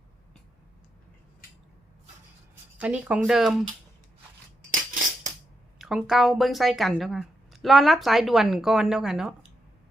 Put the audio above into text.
อันนี้ของเดิม ของเก่าเบิ่งใส่กันเนาะค่ะ รอรับสายด่วนก่อนเนาะค่ะเนาะ